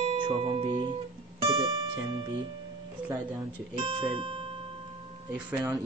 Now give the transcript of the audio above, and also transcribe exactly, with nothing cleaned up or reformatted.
twelve on B, hit the ten B, slide down to eighth fret, eighth fret on